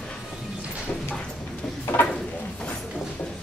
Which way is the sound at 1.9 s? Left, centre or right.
Left.